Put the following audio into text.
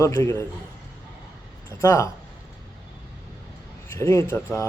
தோன்றுகிறது. தாத்தா, சரிங்க தாத்தா.